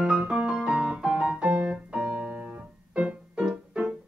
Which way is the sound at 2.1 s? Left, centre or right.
Right.